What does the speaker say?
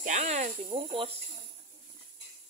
Jangan, dibungkus.